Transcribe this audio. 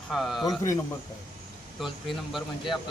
Toll free number काय? Toll free number म्हणजे आपला.